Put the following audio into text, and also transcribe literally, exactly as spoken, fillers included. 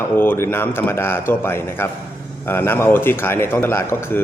O หรือน้ำธรรมดาทั่วไปนะครับ น้ำ อาร์ โอ ที่ขายในท้องตลาดก็คือ